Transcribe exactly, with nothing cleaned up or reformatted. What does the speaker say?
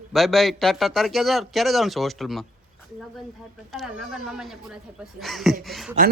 Bye bye, Tata. તારે ક્યાં જા- ક્યારે જવાનું છે હોસ્ટેલમાં? લગન થાય પછી, અલા લગન મામાને પૂરા થાય પછી. અને.